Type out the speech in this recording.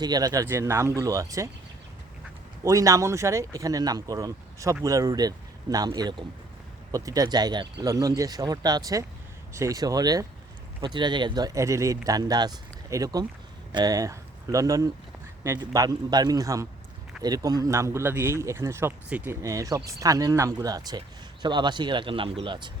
এলাকার যে নামগুলো আছে ওই নাম অনুসারে এখানে নামকরণ, সবগুলো রোডের নাম এরকম। প্রতিটা জায়গার, লন্ডন যে শহরটা আছে সেই শহরের প্রতিটা জায়গায় অ্যাডিলেড, ডান্ডাস এরকম, লন্ডন, বার্মিংহাম, এরকম নামগুলো দিয়েই এখানে সব সিটি, সব স্থানের নামগুলো আছে, সব আবাসিক এলাকার নামগুলো আছে।